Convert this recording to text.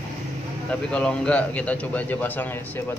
Tapi kalau enggak, kita coba aja pasang ya, siapa